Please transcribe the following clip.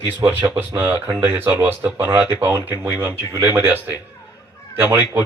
30 वर्षापासून अखंड हे चालू असतं. पन्हाळा ते पावनखिंड मोहीम आमची जुलैमध्ये असते, त्यामुळे.